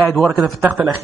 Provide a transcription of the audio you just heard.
قاعد ورا كده في التخته الأخيرة.